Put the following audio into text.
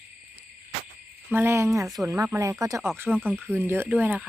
แมลงอ่ะส่วนมากแมลงก็จะออกช่วงกลางคืนเยอะด้วยนะคะ